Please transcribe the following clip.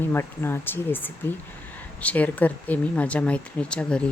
मटणाची recipe share करते मी माझ्या मैत्रिणीच्या घरी.